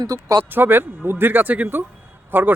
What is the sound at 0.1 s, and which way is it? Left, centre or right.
Speech, right.